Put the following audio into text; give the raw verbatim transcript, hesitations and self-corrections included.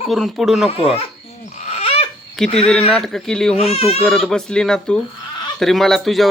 करून पडू नको. किती जरी नाटकं केली, हुन तू करत बसली ना तू, तरी मला तुझ्यावर.